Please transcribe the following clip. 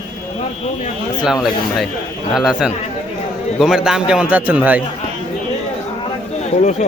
আসসালামু আলাইকুম ভাই, ভালো আছেন? গমের দাম কেমন চাচ্ছেন ভাই? 1600।